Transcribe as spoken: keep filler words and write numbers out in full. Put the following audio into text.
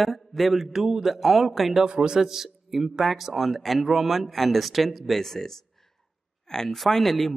They will do the all kind of research impacts on the environment and the strength basis. And finally,